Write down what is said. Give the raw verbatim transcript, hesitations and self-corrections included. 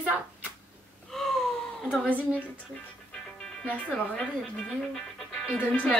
Ça. Attends, vas-y, mets les trucs. Merci d'avoir regardé cette vidéo. Et donne.